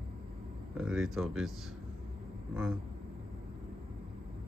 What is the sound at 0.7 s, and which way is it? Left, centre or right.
Speech, centre.